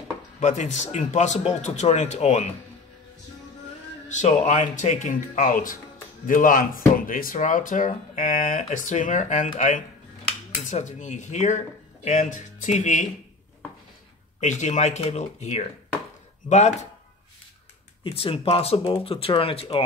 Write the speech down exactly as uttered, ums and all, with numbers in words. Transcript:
but it's impossible to turn it on. So I'm taking out the LAN from this router, uh, a streamer, and I'm inserting it here, and T V H D M I cable here. But it's impossible to turn it on.